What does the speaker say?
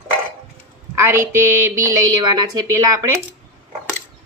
આ રીતે બી લઈ લેવાના છે પહેલાં આપણે.